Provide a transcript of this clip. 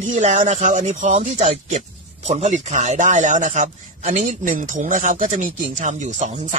ที่แล้วนะครับ อันนี้พร้อมที่จะเก็บผลผลิตขายได้แล้วนะครับ อันนี้1ถุงนะครับก็จะมีกิ่งชำอยู่ 2-3